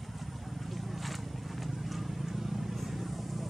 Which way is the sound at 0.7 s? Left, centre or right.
Centre.